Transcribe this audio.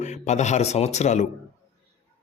16 సంవత్సరాలు.